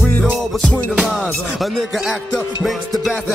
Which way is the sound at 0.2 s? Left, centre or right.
Centre.